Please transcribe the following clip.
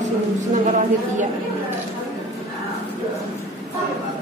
Seneng karo Aditya.